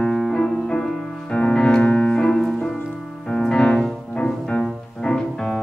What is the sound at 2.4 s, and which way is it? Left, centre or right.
Music, centre.